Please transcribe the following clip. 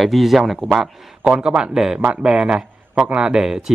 Cái video này của bạn. Còn các bạn để bạn bè này hoặc là để chỉ.